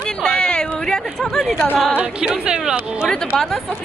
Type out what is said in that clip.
인데 우리한테 1,000원이잖아. 맞아, 기록 세우려고. 우리도 10,000원.